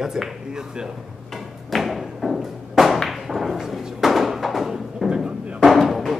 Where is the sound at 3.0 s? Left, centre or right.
Centre.